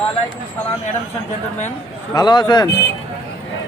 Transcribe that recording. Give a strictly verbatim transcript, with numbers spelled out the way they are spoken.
ওয়ালাইকুম সালাম Adamson gentleman. ভালো আছেন?